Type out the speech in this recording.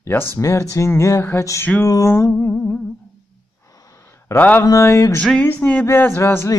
Я смерти не хочу, равно и к жизни безразличен.